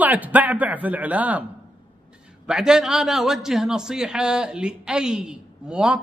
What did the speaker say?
تبعبع في الإعلام. بعدين أنا أوجه نصيحة لأي مواطن.